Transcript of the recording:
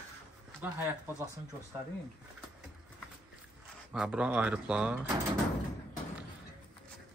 Burada həyət bacasını göstərim. Ha, bura ayırıblar.